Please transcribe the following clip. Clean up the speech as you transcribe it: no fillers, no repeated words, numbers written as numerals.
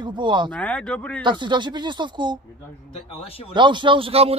Kupovat. Ne, dobrý. Tak si další pětistovku. Teď Aleši, Já už, kámo,